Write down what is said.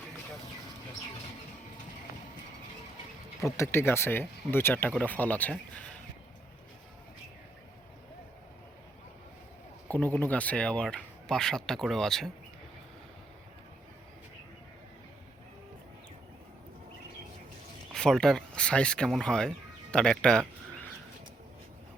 প্রত্যেকটি গাছে দুই চারটা করে ফল আছে। কোনো কোনো গাছে আবার 5-7টা করেও আছে। ফলটার সাইজ কেমন হয় তার একটা